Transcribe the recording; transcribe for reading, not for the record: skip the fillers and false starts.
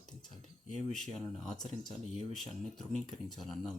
గుర్తించాలి, ఏ విషయాలను ఆచరించాలి, ఏ విషయాన్ని తృణీకరించాలన్న.